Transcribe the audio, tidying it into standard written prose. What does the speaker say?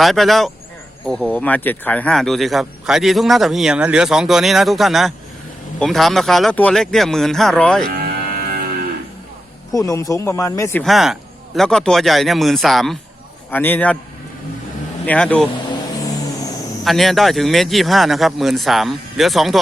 ขายไปแล้ว โอ้โห มาเจ็ดขายห้าดูสิครับ ขายดีทุกนัดแต่พี่เงียมนะ เหลือสองตัวนี้นะทุกท่านนะ ผมถามราคาแล้วตัวเล็กเนี่ย15,000ผู้หนุ่มสูงประมาณ1.15 เมตรแล้วก็ตัวใหญ่เนี่ย13,000อันนี้เนี่ยฮะดู อันนี้ได้ถึง1.25 เมตรนะครับ13,000เหลือสองตัว